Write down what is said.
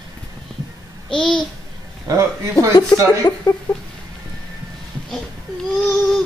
E. Oh, you playing Strike?